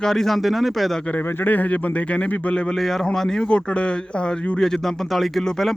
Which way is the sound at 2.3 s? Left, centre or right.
Left.